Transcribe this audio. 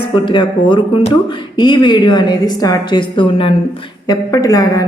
మనస్ఫూర్తిగా కోరుకుంటూ ఈ వీడియో అనేది స్టార్ట్ చేస్తూ ఉన్నాను. ఎప్పటిలాగానే.